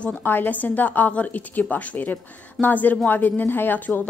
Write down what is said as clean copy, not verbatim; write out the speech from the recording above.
Ailəsində ağır itki baş verib. Nazir müavininin həyat yoldaşı.